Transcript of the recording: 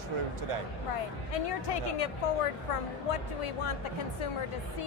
Room today. Right, and you're taking it forward from what do we want the consumer to see.